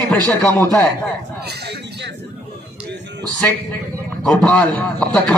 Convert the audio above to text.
Pressure कम होता है। उससे गोपाल अब तक।